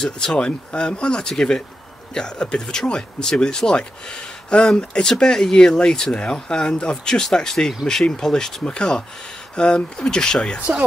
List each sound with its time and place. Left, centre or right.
0.0 s speech: centre